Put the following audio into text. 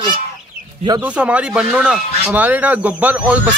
यार दोस्तों हमारी बन्नो ना हमारे ना गोबर और।